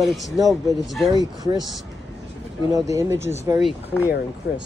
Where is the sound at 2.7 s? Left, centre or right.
Centre.